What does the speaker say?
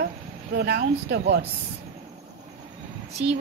Pronounced words.